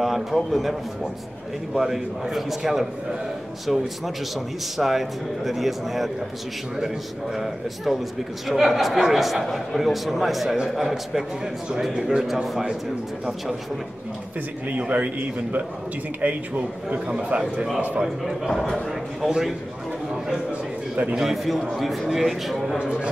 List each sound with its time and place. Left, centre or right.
0.0 s a man's voice: centre
7.3 s a man's voice: centre
14.7 s a man's voice: right
16.2 s a man's voice: right
17.1 s a man's voice: right
18.0 s a man's voice: centre
18.5 s a man's voice: centre
19.2 s a man's voice: centre
20.9 s a man's voice: right
21.2 s a man's voice: centre
22.8 s a man's voice: centre